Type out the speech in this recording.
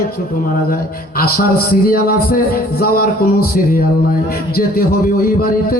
ছোট মারা যায়। আসার সিরিয়াল আছে, যাওয়ার কোনো সিরিয়াল নাই। যেতে হবে ওই বাড়িতে।